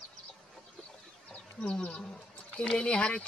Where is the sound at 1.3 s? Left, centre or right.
Left.